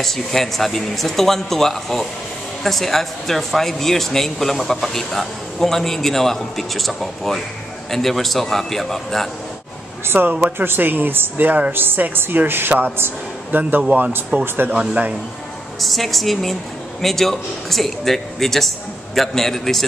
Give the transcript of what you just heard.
You can, sabi ni Mr. Tuwan-tuwa ako. Kasi after 5 years, ngayon ko lang mapapakita kung ano yung ginawa kong picture sa couple. And they were so happy about that. So what you're saying is they are sexier shots than the ones posted online. Sexy, I mean, medyo, kasi they just got married recently.